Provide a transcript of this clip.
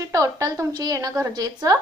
Total तुमची येणं गरजेचं.